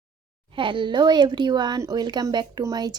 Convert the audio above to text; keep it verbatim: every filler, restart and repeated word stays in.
Hello everyone, welcome back to my.